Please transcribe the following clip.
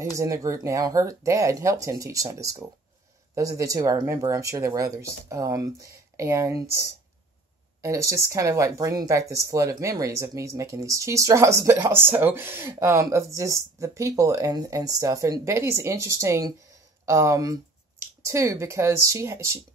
Who's in the group now, her dad helped him teach Sunday school. Those are the two I remember. I'm sure there were others. And it's just kind of like bringing back this flood of memories of me making these cheese straws, but also of just the people and stuff. And Betty's interesting too, because she